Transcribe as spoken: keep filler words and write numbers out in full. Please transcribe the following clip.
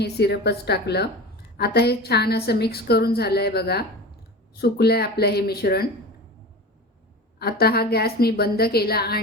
हे सिरपच टाकलं. आता हे छान असं मिक्स करून झालं आहे बघा, सुकलं आहे आपलं हे मिश्रण. आता हा गॅस मी बंद केला आणि.